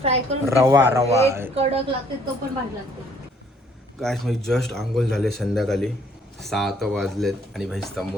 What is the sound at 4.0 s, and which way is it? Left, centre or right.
Speech, centre.